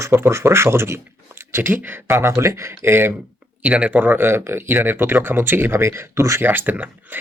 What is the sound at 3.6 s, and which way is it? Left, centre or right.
Speech, right.